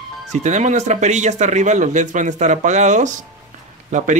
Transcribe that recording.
Si tenemos nuestra perilla hasta arriba, los LEDs van a estar apagados. La perilla